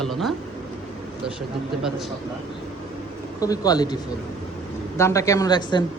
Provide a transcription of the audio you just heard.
ভালো না? দর্শক দেখতে পাচ্ছি খুবই কোয়ালিটিফুল। দামটা কেমন রাখছেন?